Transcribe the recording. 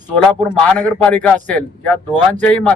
सोलापूर महानगरपालिका असेल, या दोघांच्याही.